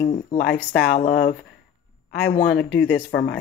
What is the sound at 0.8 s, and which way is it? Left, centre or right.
Speech, left.